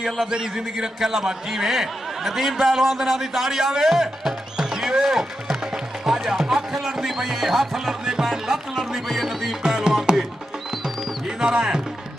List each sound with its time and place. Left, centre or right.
0.3 s speech: centre
1.7 s speech: centre
4.6 s music: centre
6.5 s speech: centre
9.1 s music: centre
10.1 s music: right
11.2 s music: right